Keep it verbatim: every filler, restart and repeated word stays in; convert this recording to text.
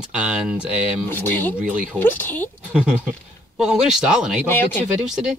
And um, we really hope. Well, I'm going to start tonight, but I've got okay. two videos today.